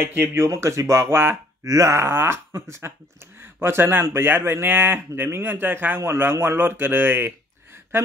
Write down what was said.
คลิปอยู่มันก็สิบอกว่าเหรอ เพราะฉะนั้นประหยัดไว้แน่อย่ามีเงินจ่ายค่างวดหรองวดรถก็เลย ถ้า